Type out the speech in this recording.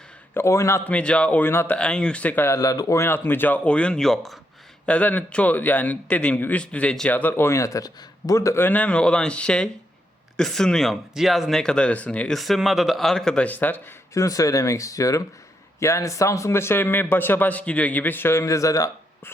Ya oynatmayacağı oyun, hatta en yüksek ayarlarda oynatmayacağı oyun yok. Ya zaten çoğu, yani dediğim gibi üst düzey cihazlar oynatır. Burada önemli olan şey ısınıyor mu? Cihaz ne kadar ısınıyor? Isınmada da arkadaşlar şunu söylemek istiyorum. Yani Samsung'da Xiaomi başa baş gidiyor gibi. Xiaomi'de zaten.